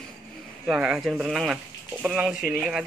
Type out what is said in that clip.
Tuh, Kakak Jen berenang lah. Kok berenang di sini, Kakak?